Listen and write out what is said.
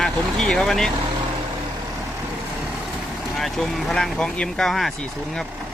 มาถมที่ครับวันนี้ มาชมพลังของ M9540 ครับ